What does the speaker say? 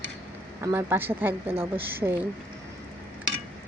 আমার পাশে থাকবেন অবশ্যই।